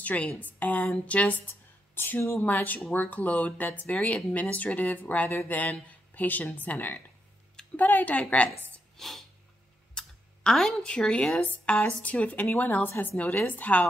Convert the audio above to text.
Constraints and just too much workload that's very administrative rather than patient-centered. But I digress. I'm curious as to if anyone else has noticed how